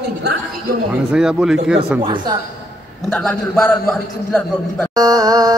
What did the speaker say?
Laki dia ngomongin. هاڻي سائين اها ٻولي ڪير سمجهي. Bentar lagi lebaran 2 hari ke-9 belum tiba.